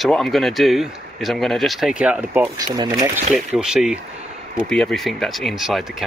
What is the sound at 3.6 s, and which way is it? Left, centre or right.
Speech, centre.